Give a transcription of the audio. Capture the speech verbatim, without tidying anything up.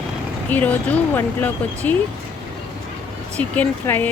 ఈరోజు వంటలోకి వచ్చి chicken fry.